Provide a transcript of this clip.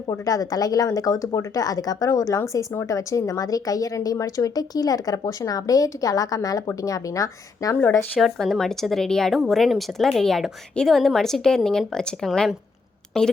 போட்டுட்டு அதை தலைகீழாக வந்து கவுத்து போட்டுட்டு அதுக்கப்புறம் ஒரு லாங் சைஸ் நோட்டை வச்சு இந்த மாதிரி கையை ரெண்டையும் மடிச்சு விட்டு கீழே இருக்கிற போர்ஷனை அப்படியே தூக்கி அழகா மேலே போட்டிங்க அப்படின்னா நம்மளோட ஷர்ட் வந்து மடிச்சது ரெடி ஆகிடும். ஒரே நிமிஷத்தில் ரெடி ஆகிடும். இது வந்து மடிச்சுக்கிட்டே இருந்தீங்கன்னு வச்சுக்கோங்களேன்.